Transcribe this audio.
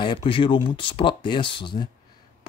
Época gerou muitos protestos, né?